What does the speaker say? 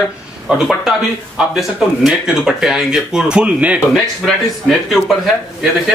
और दुपट्टा भी आप देख सकते हो नेट के दुपट्टे आएंगे, full net. तो next variety net के ऊपर है, ये देखिए।